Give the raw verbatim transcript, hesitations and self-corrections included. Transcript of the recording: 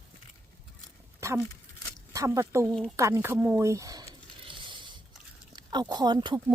ทำ ทำประตูกันขโมย เอาค้อนทุบ